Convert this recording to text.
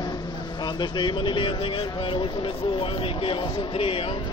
Anders Nyman i ledningen, Per Olsson är tvåa, Micke Jansson trea.